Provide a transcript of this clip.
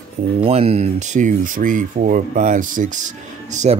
1, 2, 3, 4, 5, 6, 7.